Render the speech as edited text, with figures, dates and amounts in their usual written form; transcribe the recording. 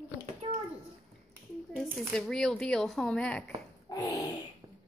This is the real deal home ec.